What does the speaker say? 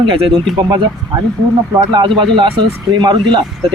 घ्यायचं आहे 2-3 पंपाचं आणि पूर्ण प्लॉटला आजूबाजूला असं स्प्रे मारून दिला तर.